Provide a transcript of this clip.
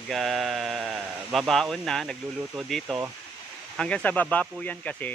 Nagbabaon na, nagluluto dito. Hanggang sa baba po yan kasi.